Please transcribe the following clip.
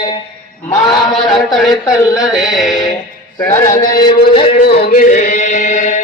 ಮಾಮರ ತಳಿತಲ್ಲದೆ ಸರಗೈವುದೇ ಕೋಗಿಲೆ.